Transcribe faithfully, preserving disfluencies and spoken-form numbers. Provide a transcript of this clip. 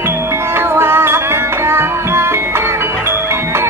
Lewat.